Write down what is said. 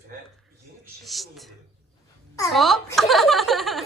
Şşt. Hop.